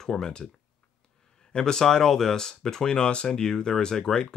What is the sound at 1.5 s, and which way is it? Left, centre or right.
Speech, centre.